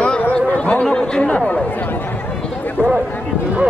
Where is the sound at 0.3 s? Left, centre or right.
Left.